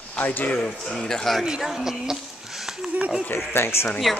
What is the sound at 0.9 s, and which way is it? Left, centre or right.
Speech, centre.